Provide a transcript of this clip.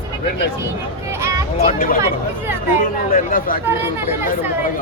Very nice. അടിപൊളി പടം. സ്കൂളുകളിലുള്ള എല്ലാ ഫാക്കൽറ്റി ഉൾപ്പെടെ എല്ലാവരും ഒന്ന് പടം.